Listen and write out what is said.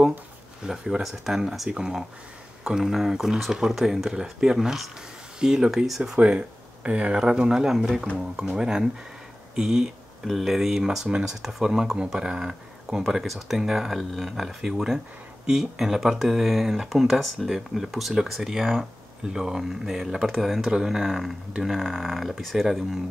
Las figuras están así como con un soporte entre las piernas, y lo que hice fue agarrar un alambre, como verán, y le di más o menos esta forma como para que sostenga a la figura, y en la parte de en las puntas le puse lo que sería la parte de adentro de una lapicera, de un